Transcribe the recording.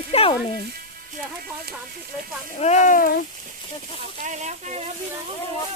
เจ้านี่ เดี๋ยวให้พร30เลยฟัง เออ ใกล้แล้วใกล้แล้วพี่น้อง